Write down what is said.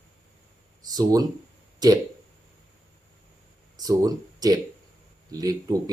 07 07 เลขลูก